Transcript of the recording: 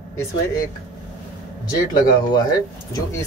इसमें एक जेट लगा हुआ है जो इस